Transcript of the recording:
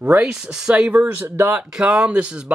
RaceSavers.com. This is